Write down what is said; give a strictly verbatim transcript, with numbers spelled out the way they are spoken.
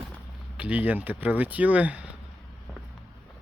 Клієнти прилетіли.